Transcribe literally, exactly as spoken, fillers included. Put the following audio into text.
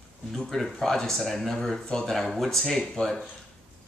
Lucrative projects that I never thought that I would take, but.